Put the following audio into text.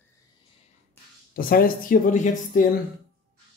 Das heißt, hier würde ich jetzt den